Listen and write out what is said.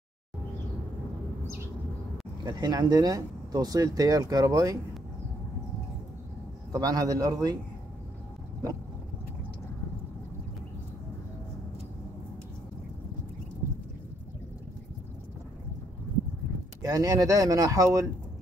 الحين عندنا توصيل تيار كهربائي، طبعا هذا الأرضي. يعني أنا دائما أحاول.